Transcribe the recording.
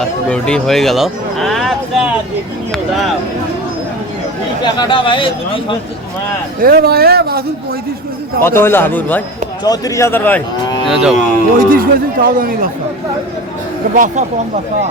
গরুটি হয়ে গেল। এ ভাই, এ বাসুর 35 করেছে। কত হলো হাবুর ভাই? 34,000 ভাই। যাও। 35 করেছে, তাও দামি বাচ্চা, বাচ্চা কম বাচ্চা।